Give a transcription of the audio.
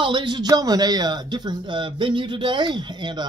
Ladies and gentlemen, a different venue today, and